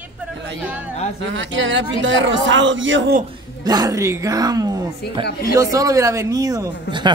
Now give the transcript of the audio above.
Ah, sí, y la hubiera pintado de rosado, viejo. La regamos. Y yo solo hubiera venido.